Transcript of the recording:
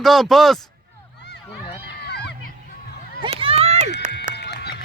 Pas. Helal.